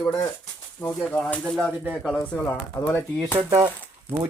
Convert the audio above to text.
ഇവിടെ നോക്കിയാൽ കാണാം, ഇതെല്ലാം അതിന്റെ കളേഴ്സുകളാണ്. അതുപോലെ ടീഷർട്ട്.